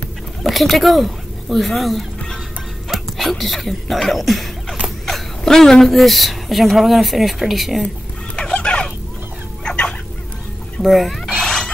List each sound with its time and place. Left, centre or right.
0.4 s speech: centre
2.9 s cough: centre
4.8 s speech: centre
8.4 s a sound: centre
9.7 s fowl: centre
10.8 s cat: centre